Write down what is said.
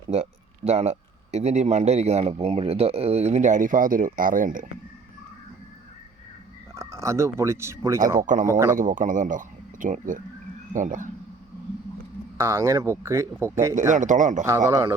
ഇതാണ് ഇതിന്റെ ഈ മണ്ടയിരിക്കുന്നതാണ് പൂമ്പൊടി. ഇതിന്റെ അടിഭാഗത്തൊരു അറയുണ്ട്. അത് പൊളിക്കണം. അത് പൊക്കണം, മുകളിലേക്ക് പൊക്കണം. ഇതുണ്ടോ? ഇതുണ്ടോ? ആ, അങ്ങനെ പൊക്കി പൊക്കി. ഇതുണ്ടോ? തുള ഉണ്ടോ? ആ, തുള ഉണ്ട്.